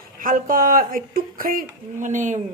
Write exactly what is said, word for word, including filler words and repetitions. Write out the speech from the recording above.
হালকা একটুখানি মানে।